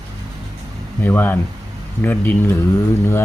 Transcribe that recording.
ไม่ว่าเนื้อดินหรือเนื้อ